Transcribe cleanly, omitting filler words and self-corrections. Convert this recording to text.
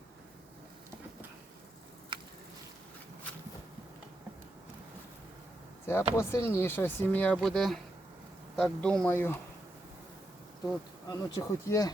Ця посильніша сім'я буде, так думаю. Тут, а ну чи хоч є.